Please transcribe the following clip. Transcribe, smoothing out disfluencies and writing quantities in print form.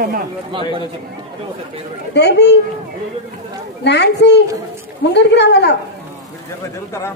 దేవి, Nancy ముంగడికి రావాలా?